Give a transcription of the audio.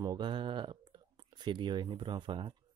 Semoga video ini bermanfaat.